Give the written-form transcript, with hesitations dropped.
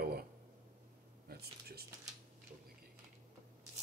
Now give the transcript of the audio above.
That's just totally geeky.